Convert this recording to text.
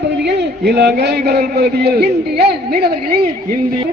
பகுதியில் இலங்கை கடல் பகுதியில் இந்திய மீனவர்களின் இந்திய.